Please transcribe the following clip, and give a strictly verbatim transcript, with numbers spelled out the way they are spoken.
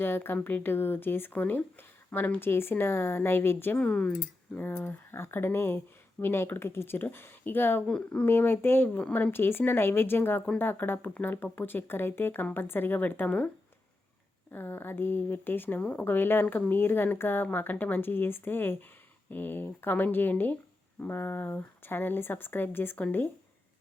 Complete చేసుకొని మనం చేసిన నైవేద్యం అక్కడనే వినాయకుడికి ఎక్కించారు. ఇక మేమైతే మనం చేసిన నైవేద్యం కాకుండా అక్కడ పుట్నాల పప్పు చక్కెర అయితే కంపల్సరీగా పెడతాము. అది పెట్టేసినాము. ఒకవేళ కనుక మీరు కనుక మాకంటే మంచిగా చేస్తే కామెంట్ చేయండి, మా ఛానల్ని సబ్స్క్రైబ్ చేసుకోండి.